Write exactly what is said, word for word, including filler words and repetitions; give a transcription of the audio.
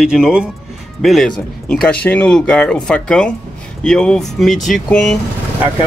De novo, beleza. Encaixei no lugar o facão e eu medi com aquela.